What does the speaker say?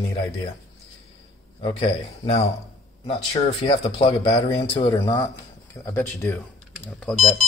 Neat idea. Okay, now, I'm not sure if you have to plug a battery into it or not. I bet you do. I'm going to plug that.